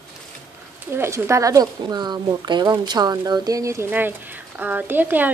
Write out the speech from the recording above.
Như vậy chúng ta đã được một cái vòng tròn đầu tiên như thế này. Tiếp theo.